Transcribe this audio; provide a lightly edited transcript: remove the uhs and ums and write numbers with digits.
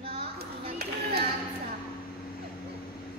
No, in alternanza.